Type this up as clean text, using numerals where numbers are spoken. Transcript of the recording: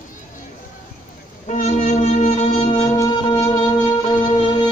(no speech)